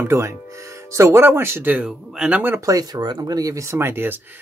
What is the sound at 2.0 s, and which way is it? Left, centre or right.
Speech, centre.